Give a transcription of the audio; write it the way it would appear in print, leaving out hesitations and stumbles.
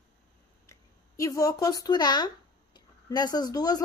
E vou costurar nessas duas.